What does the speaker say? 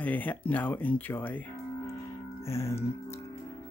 I now enjoy. And